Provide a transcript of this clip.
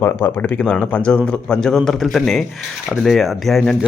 പഠിപ്പിക്കുന്നതാണ്. പഞ്ചതന്ത്രത്തിൽ തന്നെ അതിലെ അധ്യായം ഞാൻ